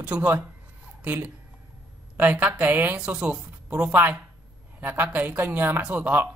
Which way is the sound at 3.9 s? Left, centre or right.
Right.